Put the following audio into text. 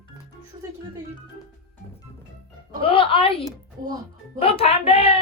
Şuradakine de girdim. Ay. Oha. Bu pembe.